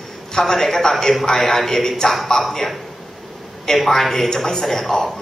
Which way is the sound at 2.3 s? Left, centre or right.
Left.